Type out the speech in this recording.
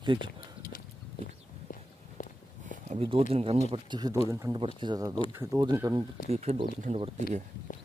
अभी 2 दिन गर्मी पड़ती है, फिर 2 दिन ठंड पड़ती है ज़्यादा, फिर 2 दिन गर्मी पड़ती है, फिर 2 दिन ठंड पड़ती है।